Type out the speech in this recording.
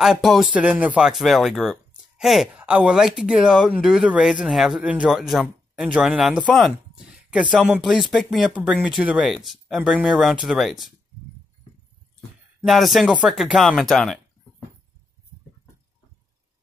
I posted in the Fox Valley group, hey, I would like to get out and do the raids and have jump and join in on the fun. Can someone please pick me up and bring me to the raids and bring me around to the raids? Not a single frickin' comment on it.